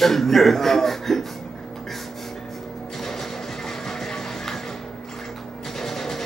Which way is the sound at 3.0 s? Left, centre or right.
Centre.